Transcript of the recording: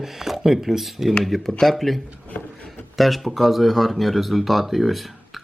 Ну і плюс іноді по теплі. Теж показує гарні результати. І ось.